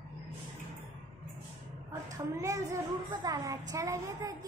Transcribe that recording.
और थंबनेल ज़रूर बताना अच्छा लगे तो।